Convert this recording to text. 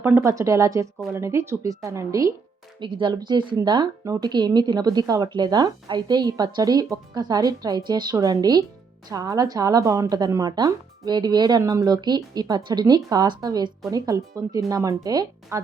పండు పచ్చడి ఎలా చేసుకోవాలనేది చూపిస్తానండి. మీకు జలుబు చేసిందా? నోటికి ఏమీ తినబుద్ధి కావట్లేదా? అయితే ఈ పచ్చడి ఒక్కసారి ట్రై చేసి చూడండి. చాలా చాలా బాగుంటుంది అనమాట. వేడి వేడి అన్నంలోకి ఈ పచ్చడిని కాస్త వేసుకొని కలుపుకొని తిన్నామంటే ఆ